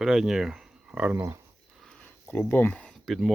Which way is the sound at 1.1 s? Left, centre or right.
Right.